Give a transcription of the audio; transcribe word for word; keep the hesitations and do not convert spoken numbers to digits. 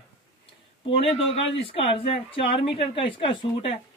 पौने दो गज इसका अर्ज है, चार मीटर का इसका सूट है।